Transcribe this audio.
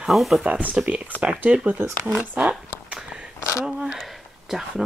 But that's to be expected with this kind of set. So definitely.